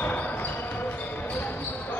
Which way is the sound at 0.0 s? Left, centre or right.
Left.